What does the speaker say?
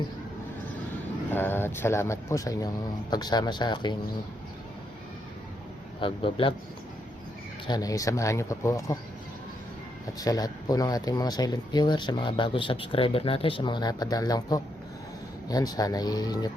At salamat po sa inyong pagsama sa aking pagbablog. Sana isamahan niyo pa po ako. At sa lahat po ng ating mga silent viewers, sa mga bagong subscriber natin, sa mga napadaan lang po. Yan, sana inyo.